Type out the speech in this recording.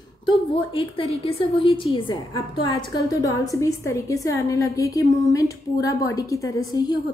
तो वो एक तरीके से वही चीज़ है। अब तो आजकल तो डॉल्स भी इस तरीके से आने लगे कि मूवमेंट पूरा बॉडी की तरह से ही होता।